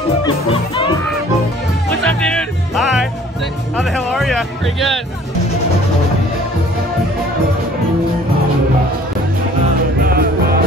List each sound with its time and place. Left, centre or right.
0.5 s speech: centre
1.9 s music: centre
3.7 s speech: centre
10.0 s music: right